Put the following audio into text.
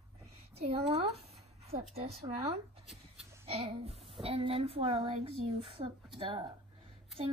Take them off, flip this around, and then for the legs you flip the thing.